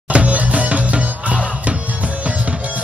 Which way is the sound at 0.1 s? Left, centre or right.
Right.